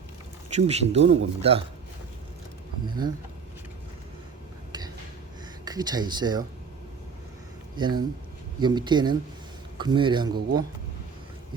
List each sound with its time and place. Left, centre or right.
0.5 s a man's voice: centre
2.8 s a man's voice: centre
5.6 s a man's voice: centre
7.8 s a man's voice: centre